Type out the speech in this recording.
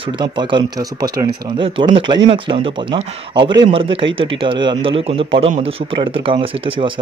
சொல்லிட்டு தான் பார்க்க ஆரம்பிச்சார் super star Rajini sir வந்து. தொடர்ந்து கிளைமேக்ஸில் வந்து பார்த்தீங்கன்னா அவரே மருந்து கை தட்டிட்டாரு. அந்த அளவுக்கு வந்து படம் வந்து சூப்பராக எடுத்திருக்காங்க சிறுத்தை சிவா சார்.